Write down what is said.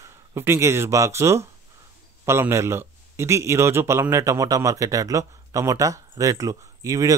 15 kgs box పలమనేరులో. ఇది ఈరోజు Palamaner tomato market యార్డ్లో టమోటా రేట్లు. ఈ వీడియో.